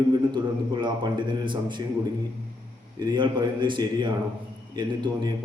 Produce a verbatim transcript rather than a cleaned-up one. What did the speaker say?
വീണ്ടും തുടർന്നപ്പോൾ ആ പണ്ഡിതനൊരു സംശയം കുടുങ്ങി. ഇത് ഇയാൾ പറയുന്നത് ശരിയാണോ എന്ന് തോന്നിയപ്പോൾ.